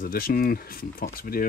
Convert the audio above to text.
Edition from Fox Video.